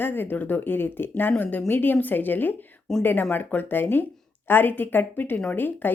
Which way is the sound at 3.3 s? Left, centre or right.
Left.